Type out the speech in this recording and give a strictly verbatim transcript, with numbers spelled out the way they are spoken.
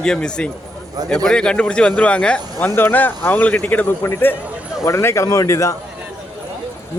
இங்கே மிஸ்ஸிங். எப்படியும் கண்டுபிடிச்சி வந்துடுவாங்க. வந்தோடனே அவங்களுக்கு டிக்கெட்டை புக் பண்ணிவிட்டு உடனே கிளம்ப வேண்டியதுதான்.